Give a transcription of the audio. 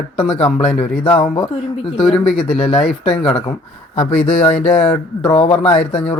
പെട്ടെന്ന് കംപ്ലൈൻറ്റ് വരും. ഇതാവുമ്പോൾ തുരുമ്പിക്കത്തില്ല, life time കിടക്കും. അപ്പോൾ ഇത് അതിന്റെ ഡ്രോവറിന് 1500.